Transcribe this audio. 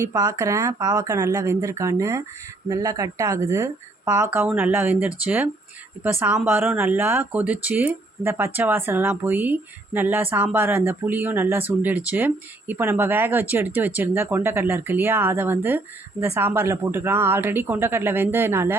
பார்க்குறேன் பாவக்காய் நல்லா வெந்திருக்கான்னு. நல்லா கட் ஆகுது. பாவக்காவும் நல்லா வெந்துடுச்சு. இப்போ சாம்பாரும் நல்லா கொதிச்சு இந்த பச்சை வாசனைலாம் போய் நல்லா சாம்பார் அந்த புளியும் நல்லா சுண்டிடுச்சு. இப்போ நம்ம வேக வச்சு எடுத்து வச்சுருந்த கொண்டக்கடலை இருக்கு இல்லையா, அதை வந்து இந்த சாம்பாரில் போட்டுக்கலாம். ஆல்ரெடி கொண்டக்கடலை வெந்ததுனால.